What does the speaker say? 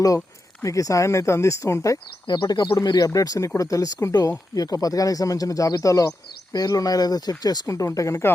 మీకు ఈ సాయాన్ని అయితే అందిస్తూ ఉంటాయి. ఎప్పటికప్పుడు మీరు ఈ అప్డేట్స్ అన్ని కూడా తెలుసుకుంటూ ఈ యొక్క పథకానికి సంబంధించిన జాబితాలో పేర్లు ఉన్నాయో లేదో చెక్ చేసుకుంటూ ఉంటే కనుక.